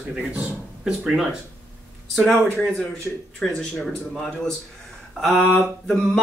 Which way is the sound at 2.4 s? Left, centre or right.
Centre.